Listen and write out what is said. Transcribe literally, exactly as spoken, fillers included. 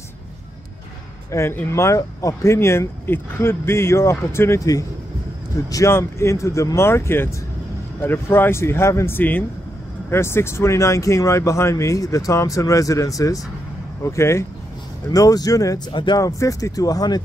And in my opinion, it could be your opportunity to jump into the market at a price you haven't seen. Here's six twenty-nine King right behind me, the Thompson Residences, okay? And those units are down fifty to a hundred.